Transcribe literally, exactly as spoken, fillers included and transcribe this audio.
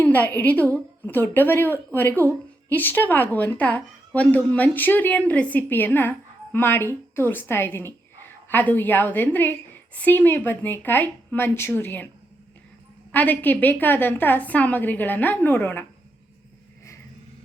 ಇಂದ ಹಿಡಿದು ದೊಡ್ಡವರವರೆಗೂ ಇಷ್ಟವಾಗುವಂಥ ಒಂದು ಮಂಚೂರಿಯನ್ ರೆಸಿಪಿಯನ್ನು ಮಾಡಿ ತೋರಿಸ್ತಾ ಇದ್ದೀನಿ. ಅದು ಯಾವುದೆಂದರೆ ಸೀಮೆ ಬದನೆಕಾಯಿ ಮಂಚೂರಿಯನ್. ಅದಕ್ಕೆ ಬೇಕಾದಂಥ ಸಾಮಗ್ರಿಗಳನ್ನು ನೋಡೋಣ.